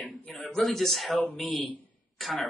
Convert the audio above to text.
And, you know, it really just helped me kind of